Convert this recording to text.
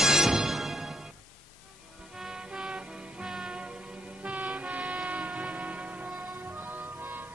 (no speech)